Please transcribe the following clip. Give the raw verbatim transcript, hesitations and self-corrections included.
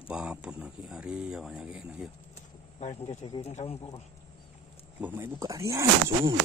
Bapun lagi hari ya banyak kayak ya. Paling jadi sampo. Bah mai buka hari langsung.